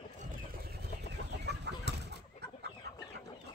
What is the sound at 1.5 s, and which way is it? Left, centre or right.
Chicken, right.